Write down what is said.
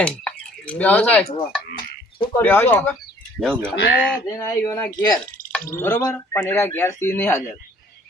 બેહો સાહેબ. શું કર્યું? બેહો. બેહો, બેહો. અમે જઈને આવી ગયોના ઘેર, બરોબર? પણ એના ઘેર સી નહીં હાજર.